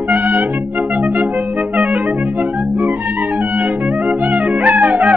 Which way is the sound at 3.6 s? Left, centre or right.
Right.